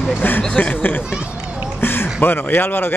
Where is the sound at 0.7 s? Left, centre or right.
Left.